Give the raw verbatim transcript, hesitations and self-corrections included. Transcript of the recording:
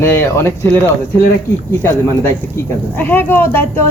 মানে অনেক ছেলেরা আছে, ছেলেরা কি কি কাজে, মানে দায়িত্ব কি কাজ আছে? হ্যাঁ গো, দায়িত্ব।